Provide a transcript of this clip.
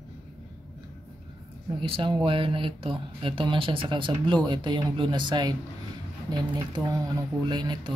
Yung isang wire na ito, ito man siya sa blue, ito yung blue na side. Then itong anong kulay nito?